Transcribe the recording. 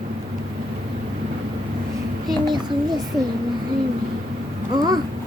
แค่นี้เขามีสีมาให้ไหมอ๋อ